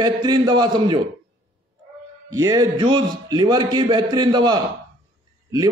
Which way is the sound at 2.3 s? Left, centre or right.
Centre.